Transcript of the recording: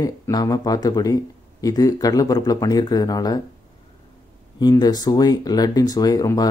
நாம் பார்த்தபடி இது கடலைப்பருப்பில் பண்ணியிருக்கிறதுனால இந்த சுவை, லட்டின் சுவை ரொம்ப